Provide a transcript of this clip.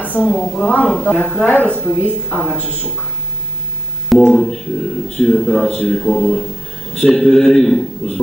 Самого кургану та краю розповість Анна Чешук. Можуть ці операції виконувати. Цей перерив.